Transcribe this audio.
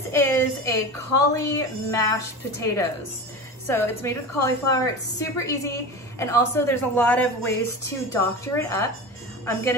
This is a cauli mashed potatoes. So it's made with cauliflower. It's super easy. And also there's a lot of ways to doctor it up. I'm gonna